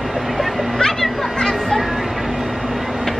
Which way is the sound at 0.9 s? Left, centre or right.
Centre.